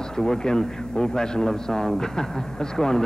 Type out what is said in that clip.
To work in old-fashioned love song. But let's go on to the